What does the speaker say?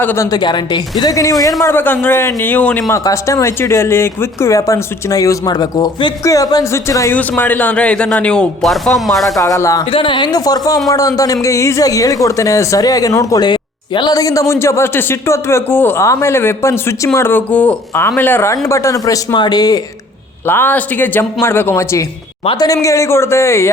ಆಗೋದಂತೂ guarantee. ಇದಕ್ಕೆ ನೀವು ಏನ್ ಮಾಡ್ಬೇಕಂದ್ರೆ, ನೀವು ನಿಮ್ಮ ಕಸ್ಟಮ್ HD ಅಲ್ಲಿ quick weapon switch ನ ಯೂಸ್ ಮಾಡಬೇಕು. Quick weapon switch ನ ಯೂಸ್ ಮಾಡಿಲ್ಲ ಅಂದ್ರೆ ಇದನ್ನ ನೀವು ಪರ್ಫಾರ್ಮ್ ಮಾಡಕ್ಕಾಗಲ್ಲ. ಇದನ್ನ ಹೆಂಗ್ ಪರ್ಫಾರ್ಮ್ ಮಾಡೋ ಅಂತ ನಿಮ್ಗೆ ಈಸಿಯಾಗಿ ಹೇಳಿಕೊಡ್ತೇನೆ, ಸರಿಯಾಗಿ ನೋಡ್ಕೊಳ್ಳಿ. ಎಲ್ಲದಕ್ಕಿಂತ ಮುಂಚೆ ಫಸ್ಟ್ ಶಿಫ್ಟ್ ಒತ್ತಬೇಕು, ಆಮೇಲೆ ವೆಪನ್ ಸ್ವಿಚ್ ಮಾಡಬೇಕು, ಆಮೇಲೆ run button press ಮಾಡಿ ಲಾಸ್ಟಿಗೆ ಜಂಪ್ ಮಾಡಬೇಕು ಮಚ್ಚಿ. ಮತ್ತೆ ನಿಮ್ಗೆ ಹೇಳಿಕೊಡ್ತೆ.